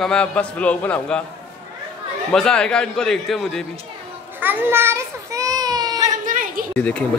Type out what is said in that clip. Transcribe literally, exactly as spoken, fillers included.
मैं अब बस व्लॉग बनाऊंगा, मज़ा आएगा इनको देखते हुए मुझे भी। ये देखें।